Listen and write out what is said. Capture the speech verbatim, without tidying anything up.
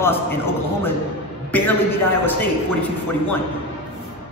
And Oklahoma barely beat Iowa State forty-two forty-one.